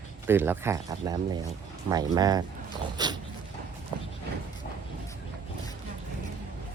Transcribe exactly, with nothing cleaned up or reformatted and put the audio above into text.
ตื่นแล้วค่ะ อาบน้ำแล้ว ใหม่มาก